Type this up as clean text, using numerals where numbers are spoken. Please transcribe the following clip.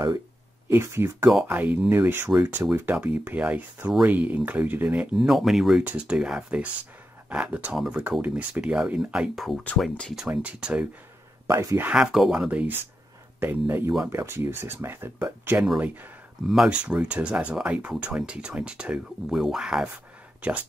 If you've got a newish router with WPA3 included in it, not many routers do have this at the time of recording this video in April 2022. But if you have got one of these, then you won't be able to use this method. But generally, most routers as of April 2022 will have just